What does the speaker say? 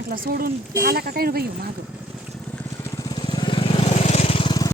सोडून आला का काय बाई माग.